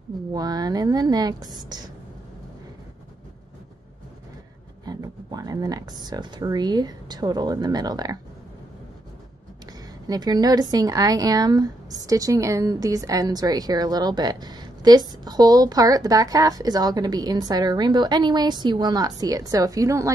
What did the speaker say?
One in the next, and one in the next. So 3 total in the middle there. And if you're noticing, I am stitching in these ends right here a little bit. This whole part, the back half, is all going to be inside our rainbow anyway, so you will not see it. So if you don't like